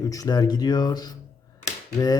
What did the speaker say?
3'ler gidiyor ve